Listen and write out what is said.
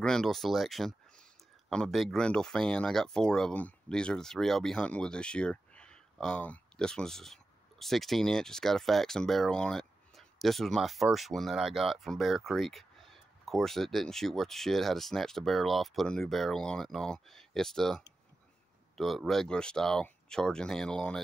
Grendel selection. I'm a big Grendel fan. I got 4 of them. These are the 3 I'll be hunting with this year. This one's 16 inch. It's got a Faxon barrel on it. This was my first one that I got from Bear Creek. Of course, it didn't shoot worth shit. Had to snatch the barrel off, put a new barrel on it and all. It's the regular style charging handle on it.